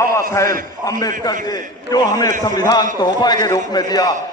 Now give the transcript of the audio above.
बाबा साहेब अम्बेडकर जी जो हमें संविधान तोहफा के रूप में दिया।